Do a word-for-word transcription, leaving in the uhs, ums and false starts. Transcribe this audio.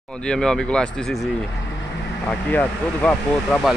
Bom dia, meu amigo Lasto de Zizi. Aqui a todo vapor trabalhando.